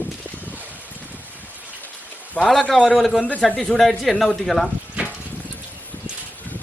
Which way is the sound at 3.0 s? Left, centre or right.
Centre.